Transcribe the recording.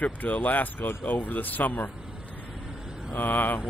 Trip to Alaska over the summer.